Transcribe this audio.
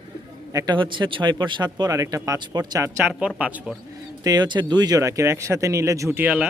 একটা হচ্ছে 6 পর 7 পর, আর একটা 5 পর 4 পর 5 পর। তো এই হচ্ছে দুই জোড়া, কেউ একসাথে নিলে ঝুটিয়ালা।